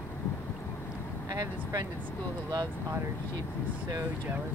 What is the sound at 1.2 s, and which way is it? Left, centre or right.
Speech, right.